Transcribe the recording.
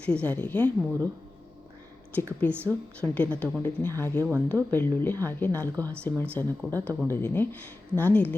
Mixie ಜಾರಿಗೆ 3 ಚಿಕ್ಕ piece ಶುಂಠಿಯನ್ನು ತೊಗೊಂಡಿದ್ದೀನಿ, ಹಾಗೆ ಒಂದು ಬೆಳ್ಳುಳ್ಳಿ, ಹಾಗೆ 4 ಹಸಿಮೆಣಸನ್ನು ಕೂಡ ತೊಗೊಂಡಿದ್ದೀನಿ. ನಾನಿಲ್ಲಿ.